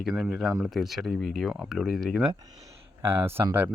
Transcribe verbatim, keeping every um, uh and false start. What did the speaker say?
വേണ്ടിയിട്ടാണ് നമ്മൾ തീർച്ചയായിട്ടും ഈ വീഡിയോ അപ്ലോഡ് ചെയ്തിരിക്കുന്നത്. സൺഡയറിന്റെ.